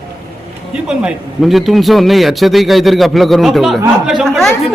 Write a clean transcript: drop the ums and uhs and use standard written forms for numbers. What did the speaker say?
ही पण माहित नाही. म्हणजे तुमचं म्हणणं याच्यातही काहीतरी गफला करून ठेवलं. आपलं 100%.